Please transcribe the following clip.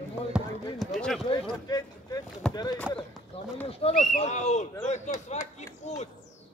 Faul, to je to svaki put.